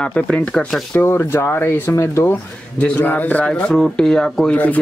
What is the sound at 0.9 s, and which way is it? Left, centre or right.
Speech, left.